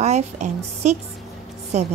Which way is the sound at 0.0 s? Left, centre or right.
Right.